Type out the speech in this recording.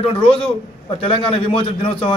రోజు తెలంగాణ విమోచన దినోత్సవం.